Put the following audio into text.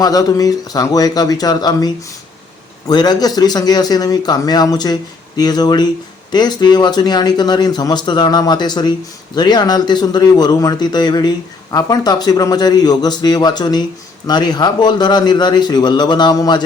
माझा तुम्ही सांगू एका विचार आम्ही. वैराग्य स्त्री संगे असे नवी काम्य आमुचे तियजवळी. ते स्त्रिये वाचुनी आणि नरीन समस्त जाणा माते सरी. जरी आणाल ते सुंदरी वरू म्हणती तयवेळी. आपण तापसी ब्रह्मचारी योग स्त्रिये वाचोनी नारी. हा बोल धरा निर्धारी श्रीवल्लभ नाम माझे.